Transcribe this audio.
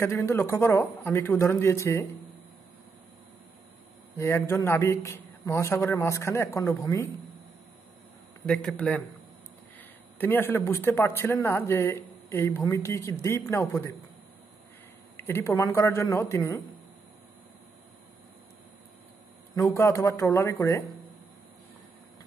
শিক্ষার্থীবৃন্দ লক্ষ্য করো, আমি একটি উদাহরণ দিয়েছি যে একজন নাবিক মহাসাগরের মাঝখানে একখণ্ড ভূমি দেখতে পেলেন। তিনি আসলে বুঝতে পারছিলেন না যে এই ভূমিটি কি দ্বীপ না উপদ্বীপ। এটি প্রমাণ করার জন্য তিনি নৌকা অথবা ট্রলারে করে।